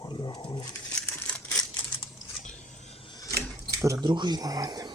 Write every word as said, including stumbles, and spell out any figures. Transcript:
Тепер другий давайте.